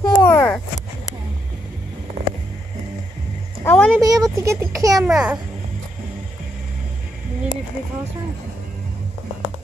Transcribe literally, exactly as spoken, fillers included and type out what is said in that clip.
More. I want to be able to get the camera. You need it to be closer?